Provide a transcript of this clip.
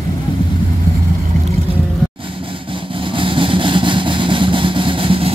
(no speech)